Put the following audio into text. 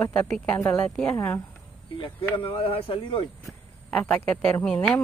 Está picando la tierra. ¿Y a qué hora me va a dejar salir hoy? Hasta que terminemos.